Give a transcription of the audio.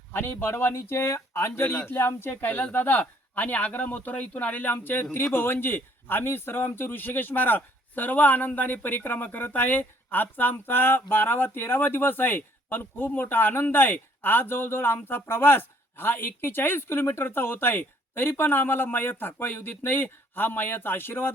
आणि बडवानीचे अंजड इथले आमचे कैलास दादा आणि आग्रा मथुरा इथून आलेले आमचे त्रिभुवनजी, आम्ही सर्व आमचे ऋषिकेश महाराज सर्व आनंदाने परिक्रमा करत आहे. आजचा आमचा 12वा 13वा दिवस आहे, पण खूप मोठा आनंद आहे. आज जवळजवळ आमचा प्रवास हा 41 किलोमीटरचा होत आहे, तरी पण आम्हाला माया थकवा येऊ देत नाही. हा मायाचा आशीर्वाद.